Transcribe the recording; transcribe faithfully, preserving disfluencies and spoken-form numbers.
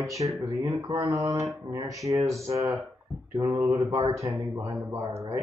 Shirt with a unicorn on it, and there she is uh, doing a little bit of bartending behind the bar, right?